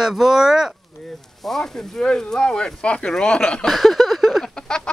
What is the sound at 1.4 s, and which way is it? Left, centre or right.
Speech, centre.